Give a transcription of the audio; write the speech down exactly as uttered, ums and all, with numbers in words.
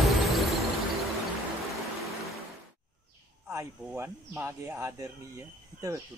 ආයුබෝවන් මාගේ ආදරණීය හිතවතුනි.